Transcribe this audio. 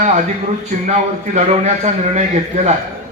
अधिकृत चिन्हावरती लढवण्याचा निर्णय घेतलेला आहे.